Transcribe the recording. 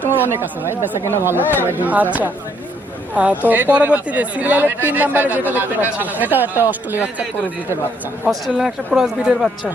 তোমার অনেক আছে ভাই, বেচা কেনা ভালো হচ্ছে ভাই। আচ্ছা, তো পরবর্তীতে সিরিয়ালের 3 নাম্বারে যেটা দেখতে পাচ্ছি, এটা একটা অস্ট্রেলিয়া বাচ্চা, ক্রস বিটের বাচ্চা। অস্ট্রেলিয়ান একটা ক্রস বিটের বাচ্চা।